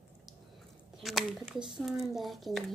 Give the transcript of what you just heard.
Okay, I'm gonna put the slime back in.